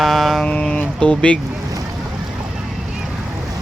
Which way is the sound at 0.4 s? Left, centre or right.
Centre.